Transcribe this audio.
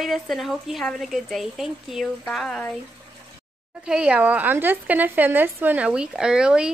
This, and I hope you're having a good day. Thank you. Bye. Okay, y'all, I'm just gonna film this one a week early.